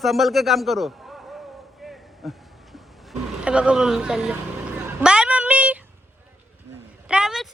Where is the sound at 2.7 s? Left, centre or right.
Centre.